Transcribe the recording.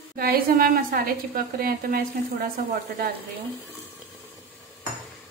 Guys हमारे मसाले चिपक रहे हैं तो मैं इसमें थोड़ा सा वाटर डाल रही हूँ।